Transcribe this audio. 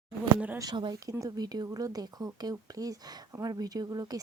বন্ধুরা সবাই কিন্তু ভিডিওগুলো দেখো, কেউ প্লিজ আমার ভিডিওগুলোকে।